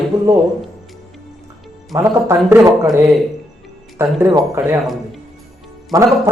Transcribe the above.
బైబిల్లో మనకు తండ్రి ఒక్కడే, తండ్రి ఒక్కడే అని ఉంది. మనకు.